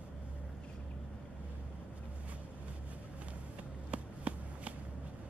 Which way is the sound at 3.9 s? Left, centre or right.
Right.